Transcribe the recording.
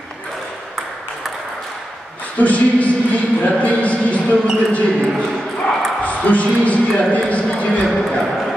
Stusiński, Ratyński, stół numer 9. Stusiński, Ratyński, dziewiątka.